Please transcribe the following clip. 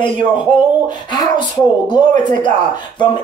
And your whole household. Glory to God. From